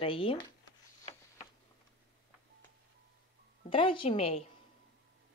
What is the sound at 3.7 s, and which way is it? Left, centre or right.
Speech, left.